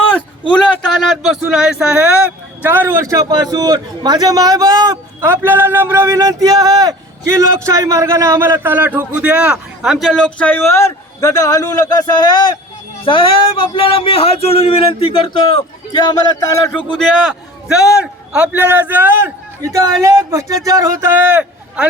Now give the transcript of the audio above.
उन्हा तानात बसून आहे साहेब 4 वर्षापासून. माझे मायबाप, आपल्याला नम्र विनंती आहे की लोकशाही मार्गाने आम्हाला ताला ठोकू द्या. आमच्या लोकशाहीवर गदा आणू नका साहेब. साहेब, आपल्याला मी हात जोडून विनंती करतो की आम्हाला ताला ठोकू द्या. जर आपल्याला जर इथं अनेक भ्रष्टाचार होत आहे.